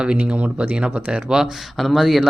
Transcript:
Winning amount பார்த்தீங்கன்னா 10,000 ரூபா. அந்த மாதிரி எல்லா.